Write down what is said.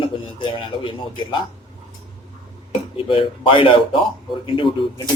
கொஞ்சம் தேவையான அளவு எண்ணெய் ஊற்றிடலாம். இப்போ பாயில் ஆகட்டும். ஒரு கிண்டி விட்டு கிண்டி.